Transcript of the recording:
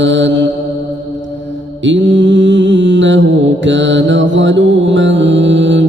إنه كان ظلوما.